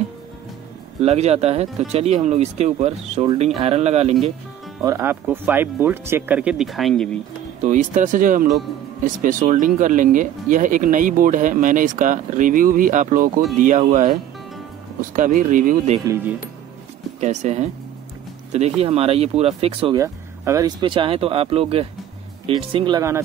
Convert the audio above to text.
लग जाता है। तो चलिए हम लोग इसके ऊपर सोल्डरिंग आयरन लगा लेंगे और आपको 5 बोल्ट चेक करके दिखाएंगे भी। तो इस तरह से जो है हम लोग इस पे सोल्डरिंग कर लेंगे। यह एक नई बोर्ड है, मैंने इसका रिव्यू भी आप लोगों को दिया हुआ है, उसका भी रिव्यू देख लीजिए कैसे है। तो देखिए हमारा ये पूरा फिक्स हो गया। अगर इस पे चाहें तो आप लोग हीट सिंक लगाना।